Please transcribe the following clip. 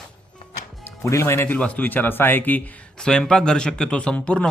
पुढील महिन्यातील वास्तुविचार असा आहे की स्वयंपाकघर शक्यतो संपूर्ण.